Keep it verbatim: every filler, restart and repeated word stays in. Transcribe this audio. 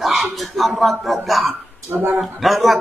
Aradada.